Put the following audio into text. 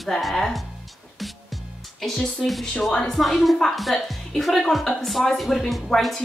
There. It's just super short, and it's not even the fact that if I'd have gone up a size it would have been way too